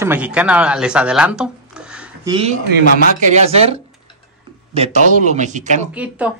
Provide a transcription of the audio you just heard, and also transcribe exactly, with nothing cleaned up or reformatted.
Mexicana, les adelanto. Y mi mamá quería hacer de todo lo mexicano. Poquito.